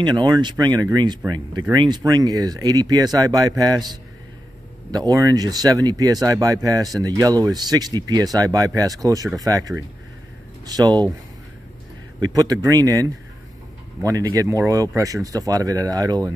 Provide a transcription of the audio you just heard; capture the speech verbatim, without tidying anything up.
An orange spring and a green spring. The green spring is eighty P S I bypass, the orange is seventy P S I bypass, and the yellow is sixty P S I bypass closer to factory. So we put the green in, wanting to get more oil pressure and stuff out of it at idle and